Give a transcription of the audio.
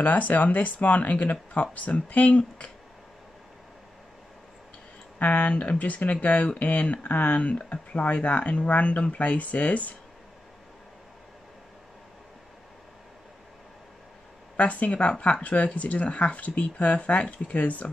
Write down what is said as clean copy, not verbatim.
So on this one, I'm going to pop some pink, and I'm just going to go in and apply that in random places. Best thing about patchwork is it doesn't have to be perfect, because